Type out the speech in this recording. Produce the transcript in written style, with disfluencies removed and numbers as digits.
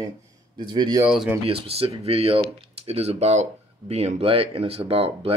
This video is going to be a specific video. It is about being black, and it's about black.